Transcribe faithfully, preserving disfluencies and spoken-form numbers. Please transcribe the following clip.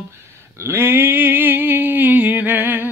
Leaning.